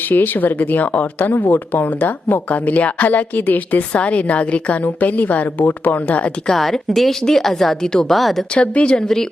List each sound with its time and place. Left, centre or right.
0.1 s a woman's voice: left
6.5 s a woman's voice: centre
8.5 s speech: left